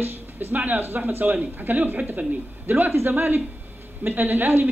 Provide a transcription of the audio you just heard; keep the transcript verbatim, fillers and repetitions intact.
اسمعني يا أستاذ أحمد ثواني، هكلمك في حتة فنية. دلوقتي الزمالك مت... الأهلي.